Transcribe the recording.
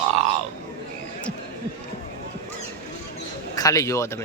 ખાલી જુઓ તમે.